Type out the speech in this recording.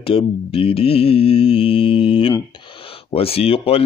المتكبرين. وسيق.